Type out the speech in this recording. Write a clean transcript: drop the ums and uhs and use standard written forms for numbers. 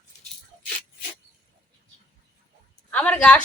আমার গাছ।